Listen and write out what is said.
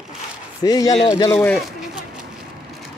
Sí, ya lo voy.